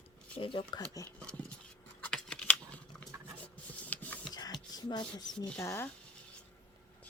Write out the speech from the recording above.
뾰족하게. 자, 치마 됐습니다.